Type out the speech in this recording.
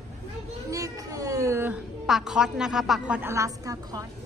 นี่คือปลา cod นะคะปลา cod Alaska cod.